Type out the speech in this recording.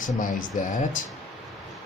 Maximize that.